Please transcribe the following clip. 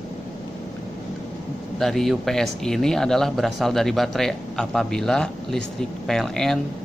Dari UPS ini adalah berasal dari baterai apabila listrik PLN.